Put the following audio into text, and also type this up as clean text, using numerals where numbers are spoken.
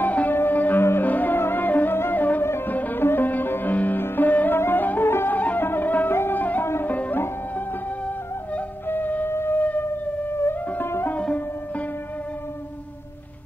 (no speech)